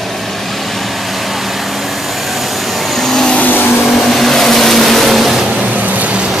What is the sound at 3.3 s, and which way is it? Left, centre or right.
Vehicle, left.